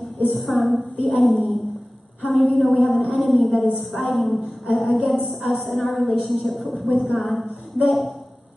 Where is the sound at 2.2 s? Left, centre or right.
Centre.